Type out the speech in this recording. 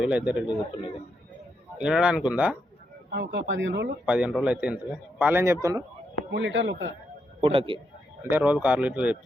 వేలు అయితే రేటు చెప్తుంది. వినడానికి ఉందా? ఒక 15 రోజులు. 15 రోజులు అయితే ఇంత. పాలేం చెప్తుండ్రు? 3 లీటర్లు ఒక పూటకి. అంటే రోజుకు 6 లీటర్లు చెప్తున్నారు.